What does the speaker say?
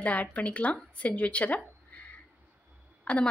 Add பண்ணிக்கலாம் செஞ்சு வச்சதை. அந்த.